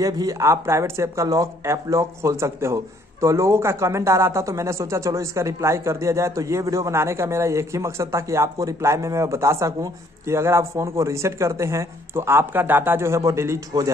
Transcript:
भी आप private save का lock, app lock खोल सकते हो। तो लोगों का कमेंट आ रहा था तो मैंने सोचा चलो इसका रिप्लाई कर दिया जाए। तो ये वीडियो बनाने का मेरा एक ही मकसद था कि आपको रिप्लाई में मैं बता सकूं कि अगर आप फ़ोन को रीसेट करते हैं तो आपका डाटा जो है वो डिलीट हो जाए।